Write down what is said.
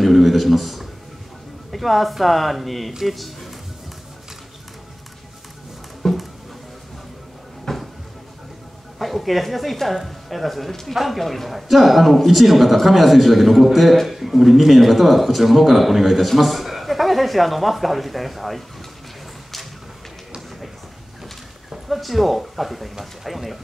お願いいたします。いきます。3、2、1。はい、OK です。じゃあ次、ありがとうございます。次、チャンピオンの皆さん。じゃあ、1位の方、神谷選手だけ残って、残り2名の方はこちらの方からお願いいたします。じゃあ、神谷選手、マスク外していただきました。はい。はい。の中央、立っていただきまして、はい、お願い。